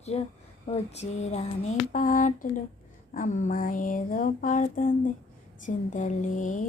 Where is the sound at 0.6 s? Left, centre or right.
Left.